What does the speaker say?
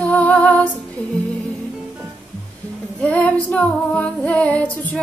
Does appear, and there is no one there to.